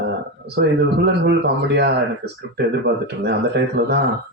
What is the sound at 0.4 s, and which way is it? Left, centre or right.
A man's voice, right.